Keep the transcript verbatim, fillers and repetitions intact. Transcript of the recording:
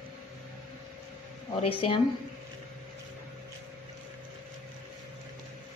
और इसे हम।